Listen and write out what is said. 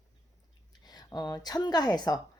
첨가해서.